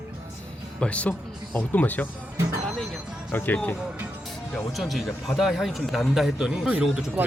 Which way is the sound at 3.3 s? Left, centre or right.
Left.